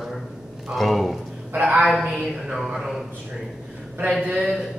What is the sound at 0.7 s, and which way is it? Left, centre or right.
Speech, centre.